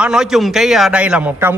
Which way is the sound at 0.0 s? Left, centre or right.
Centre.